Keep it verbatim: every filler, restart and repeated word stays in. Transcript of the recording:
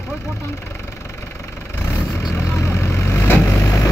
(no speech)